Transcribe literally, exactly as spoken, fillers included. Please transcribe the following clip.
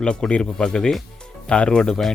ஃபுல்லாக குடியிருப்பு பகுதி, தார் ரோடு.